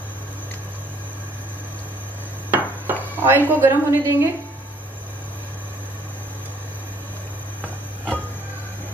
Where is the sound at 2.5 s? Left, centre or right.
Right.